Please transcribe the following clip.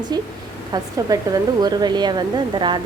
கஷ்டப்பட்டு வந்து ஒரு வழியாக வந்து அந்த ராதா.